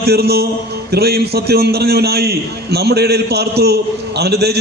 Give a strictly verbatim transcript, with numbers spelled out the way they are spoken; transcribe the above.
തീർന്നു. കൃപയും സത്യവും നിറഞ്ഞവനായി നമ്മുടെ ഇടയിൽ പാർത്തു. അവന്റെ തേജസ്.